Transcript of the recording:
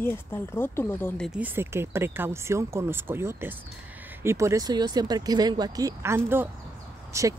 Ahí está el rótulo donde dice que precaución con los coyotes. Y por eso yo siempre que vengo aquí ando chequeando.